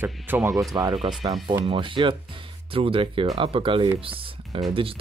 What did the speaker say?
Csak csomagot várok, aztán pont most jött. True Draco Apocalypse, Digital.